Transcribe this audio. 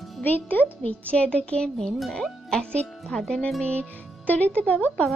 විද්‍යුත් විච්ඡේදකයේ මෙන්ම ඇසිඩ් පදනමේ තුලිත බව.